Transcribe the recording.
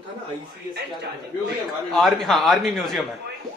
था ना ICS क्या? आर्मी, हाँ आर्मी म्यूजियम है।